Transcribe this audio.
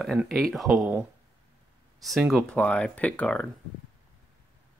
An 8-hole single ply pickguard.